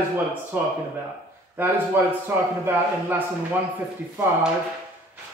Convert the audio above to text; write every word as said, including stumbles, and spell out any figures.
Is what it's talking about. That is what it's talking about in lesson one fifty-five.